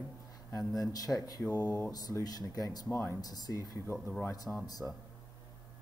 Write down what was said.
And then check your solution against mine to see if you got the right answer.